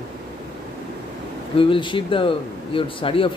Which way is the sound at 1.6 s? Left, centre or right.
Left.